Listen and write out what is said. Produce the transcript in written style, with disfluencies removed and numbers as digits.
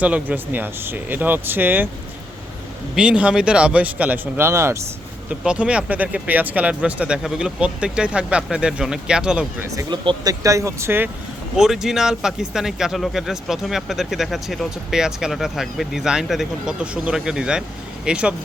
Catalogue dress নিয়ে আসছে। এটা হচ্ছে বিন হামিদের আবাইশ কালেকশন রানার্স। তো প্রথমে আপনাদেরকে পেঁয়াজ কালার ড্রেসটা দেখাবো। এগুলো প্রত্যেকটাই থাকবে আপনাদের জন্য ক্যাটালগ ড্রেস। এগুলো প্রত্যেকটাই হচ্ছে অরিজিনাল পাকিস্তানি ক্যাটালগের ড্রেস। প্রথমে আপনাদেরকে দেখাচ্ছি, এটা হচ্ছে পেঁয়াজ কালারটা থাকবে। ডিজাইনটা দেখুন কত সুন্দর একটা ডিজাইন। এইসব।